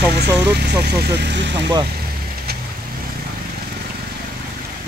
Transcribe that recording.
Basao basao road, basao basao se thangba.